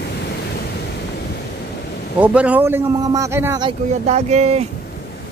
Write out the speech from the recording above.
Overhauling ang mga makina kay Kuya Dage.